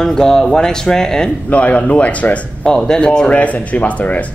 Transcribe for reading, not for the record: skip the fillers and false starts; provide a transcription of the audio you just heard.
Got 1 X rare and? No, I got no X rares. Oh, then 4 rares and 3 master rares.